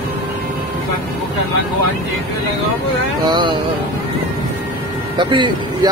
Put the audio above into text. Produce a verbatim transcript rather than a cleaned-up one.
Bukan bukan langgar anjing ke langgar apa eh. Ah. Tapi yang